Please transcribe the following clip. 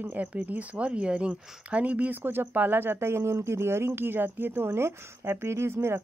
In apiaries for rearing. Honey bees को जब पाला जाता है यानी उनकी रियरिंग की जाती है तो उन्हें एपियरीज में रखा।